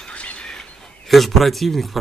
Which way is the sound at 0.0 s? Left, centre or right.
Left.